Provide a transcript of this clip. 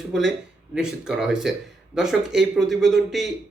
বলে নিশ্চিত করা হয়েছে। দর্শক, এই প্রতিবেদনটি